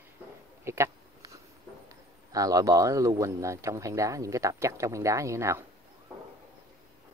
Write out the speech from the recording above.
Cái cách loại bỏ lưu huỳnh trong than đá, những cái tạp chất trong than đá như thế nào.